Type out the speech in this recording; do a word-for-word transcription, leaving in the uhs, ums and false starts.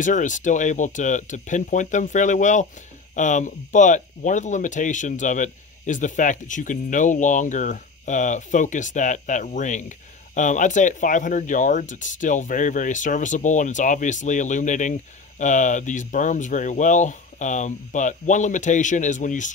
Is still able to, to pinpoint them fairly well. Um, but one of the limitations of it is the fact that you can no longer uh, focus that, that ring. Um, I'd say at five hundred yards, it's still very, very serviceable, and it's obviously illuminating uh, these berms very well. Um, but one limitation is when you